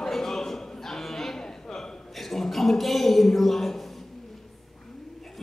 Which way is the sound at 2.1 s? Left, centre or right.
Centre.